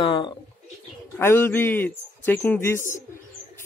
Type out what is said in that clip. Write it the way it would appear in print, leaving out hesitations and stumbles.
I will be checking this.